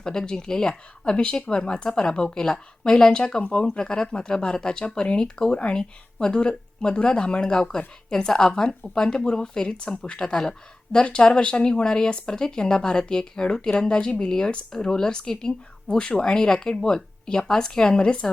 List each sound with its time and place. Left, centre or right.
0.0 s speech: centre